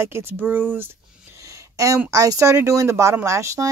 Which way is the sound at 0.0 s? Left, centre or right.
Right.